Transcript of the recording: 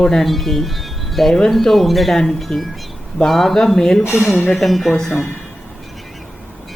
దైవంతో ఉండడానికి, బాగా మేలుకుని ఉండటం కోసం.